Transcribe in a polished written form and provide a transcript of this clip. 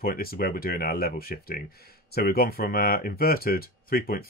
Point, this is where we're doing our level shifting. So we've gone from our inverted 3.3